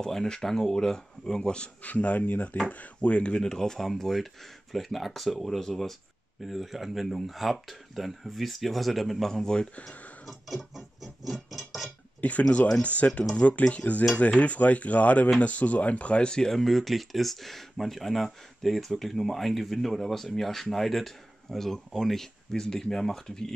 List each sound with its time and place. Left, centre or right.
0.0 s speech: centre
10.2 s a sound: centre
12.2 s cutlery: left
15.4 s speech: left; by 23.5 s centre